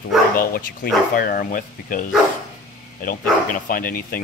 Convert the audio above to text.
To worry about what you clean your firearm with, because I don't think you're going to find anything.